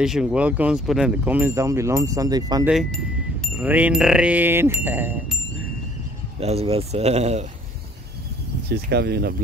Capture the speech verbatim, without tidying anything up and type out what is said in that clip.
Welcomes. Put in the comments down below. Sunday fun day. Rin rin. That's what's up. She's having a